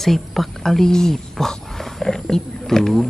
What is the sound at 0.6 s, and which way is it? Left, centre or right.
Speech, centre.